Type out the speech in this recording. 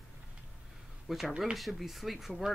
Which I really should be asleep for work.